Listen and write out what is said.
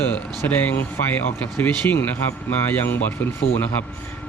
แสดงไฟออกจาก switching นะครับ มายังบอร์ดฟื้นฟูนะครับ